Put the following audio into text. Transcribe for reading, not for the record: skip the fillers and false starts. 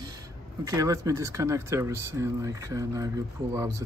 Okay, let me disconnect everything, and I will pull up the